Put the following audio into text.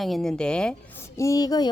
했는데 이거.